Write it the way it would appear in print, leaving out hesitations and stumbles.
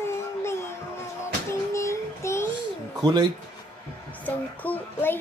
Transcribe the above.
Kool-Aid. Some Kool-Aid.